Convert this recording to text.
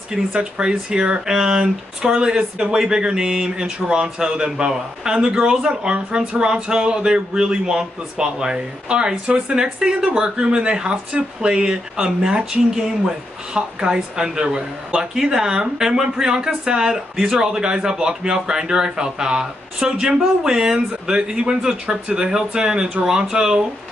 Getting such praise here, and Scarlett is a way bigger name in Toronto than Boa. And the girls that aren't from Toronto, they really want the spotlight. Alright, so it's the next day in the workroom and they have to play a matching game with hot guys underwear. Lucky them. And when Priyanka said, these are all the guys that blocked me off Grindr, I felt that. So Jimbo wins, he wins a trip to the Hilton in Toronto.